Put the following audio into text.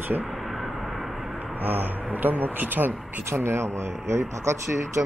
아, 일단 뭐 귀찮네요. 뭐 여기 바깥이 1.